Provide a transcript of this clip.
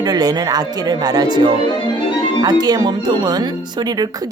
내는 악기를 말하지요. 악기의 몸통은 소리를 크게